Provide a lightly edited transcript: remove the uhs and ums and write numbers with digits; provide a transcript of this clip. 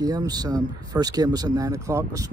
Games. First game was at 9 o'clock this